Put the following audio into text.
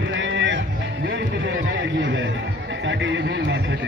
गोल को थोड़ा बड़ा किया जाए ताकि ये गोल मार सके।